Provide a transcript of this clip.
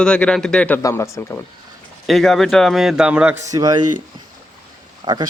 দুধের গ্যারান্টি দিয়ে এটার দাম রাখছেন কেমন? এই গাভিটার আমি দাম রাখছি ভাই আকাশ।